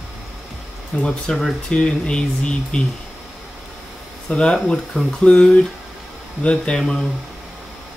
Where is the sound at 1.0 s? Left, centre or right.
Centre.